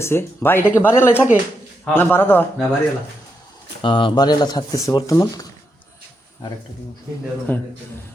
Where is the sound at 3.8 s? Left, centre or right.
Left.